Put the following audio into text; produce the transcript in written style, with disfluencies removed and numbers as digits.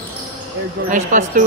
Nice pass to.